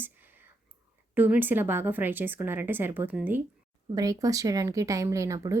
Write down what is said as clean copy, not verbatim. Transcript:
2 minutes ఇలా బాగా fry చేసుకున్నారంటే సరిపోతుంది. బ్రేక్ఫాస్ట్ చేయడానికి టైం లేనప్పుడు.